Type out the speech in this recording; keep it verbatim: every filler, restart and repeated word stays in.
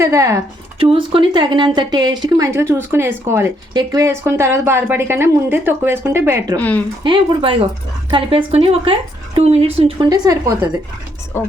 కదా, చూసుకుని తగినంత టేస్ట్కి మంచిగా చూసుకుని వేసుకోవాలి. ఎక్కువ వేసుకున్న తర్వాత బాధపడి కన్నా ముందే తక్కువ వేసుకుంటే బెటర్. ఇప్పుడు పైగో కలిపేసుకుని ఒక టూ మినిట్స్ ఉంచుకుంటే సరిపోతుంది.